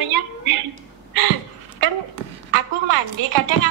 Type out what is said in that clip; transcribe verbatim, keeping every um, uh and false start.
Kan aku mandi kadang.